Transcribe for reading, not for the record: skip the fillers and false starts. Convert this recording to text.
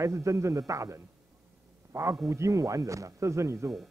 是真正的大人，发古今完人啊！这是你是我。